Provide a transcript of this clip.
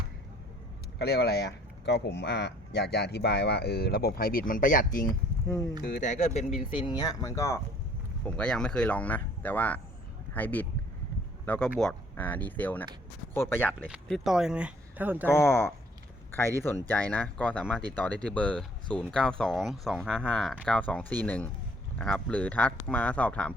ก็เรียกว่าอะไรอ่ะ ก็ผมอ่ะอยากจะอธิบายว่าเออระบบไฮบริดมันประหยัดจริง อืม คือแต่เกิดเป็นเบนซินเงี้ยมันก็ผมก็ยังไม่เคยลองนะ แต่ว่าไฮบริดแล้วก็บวกดีเซลเนี่ยโคตรประหยัดเลย ติดต่อยังไง ถ้าสนใจ ก็ใครที่สนใจนะ ก็สามารถติดต่อได้ที่เบอร์ 0922559241 นะครับ หรือทักมาสอบถาม